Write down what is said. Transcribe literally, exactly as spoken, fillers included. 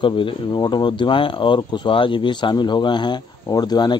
Vote दिवाएं और कुशवाहा जी भी शामिल हो गए हैं वोट दिवाने।